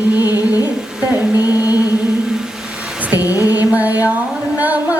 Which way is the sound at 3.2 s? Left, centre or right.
Left.